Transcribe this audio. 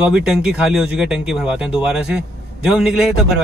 तो अभी टंकी खाली हो चुकी है, टंकी भरवाते हैं दोबारा से। जब हम निकले तब भरवाई।